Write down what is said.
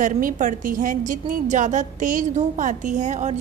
गर्मी पड़ती है, जितनी ज़्यादा तेज़ धूप आती है और।